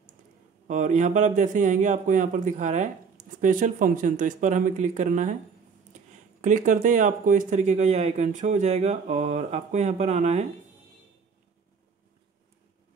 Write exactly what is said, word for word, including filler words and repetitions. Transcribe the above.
और यहाँ पर आप जैसे ही आएंगे आपको यहाँ पर दिखा रहा है स्पेशल फंक्शन, तो इस पर हमें क्लिक करना है। क्लिक करते ही आपको इस तरीके का ये आइकन शो हो जाएगा और आपको यहाँ पर आना है।